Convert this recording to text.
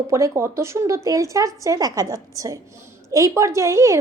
উপরে কত সুন্দর তেল ছাড়ছে দেখা যাচ্ছে। এই পর্যায়ে এর